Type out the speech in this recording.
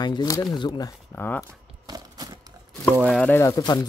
Hành hướng dẫn sử dụng này. Đó. Rồi ở đây là cái phần.